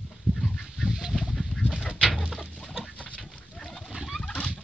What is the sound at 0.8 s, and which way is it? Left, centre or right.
Goose, centre.